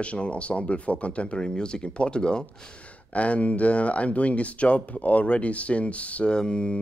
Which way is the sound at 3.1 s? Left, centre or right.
Left.